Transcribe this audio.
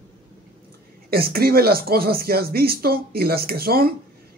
Escribe las cosas que has visto y las que son,